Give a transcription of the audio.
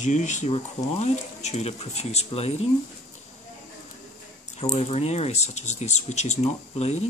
Usually required due to profuse bleeding. However, in areas such as this, which is not bleeding,